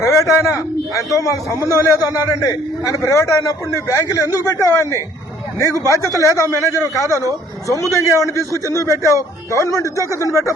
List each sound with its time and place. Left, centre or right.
0.0 s a man's voice: left
6.1 s a man's voice: left
7.1 s speech: right
8.0 s a man's voice: left